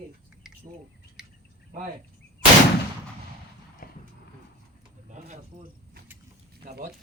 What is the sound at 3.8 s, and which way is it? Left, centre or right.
Clip-clop, left.